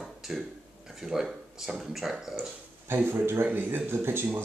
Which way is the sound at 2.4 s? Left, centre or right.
Right.